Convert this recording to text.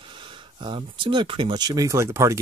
Seems like pretty much, I mean, like the party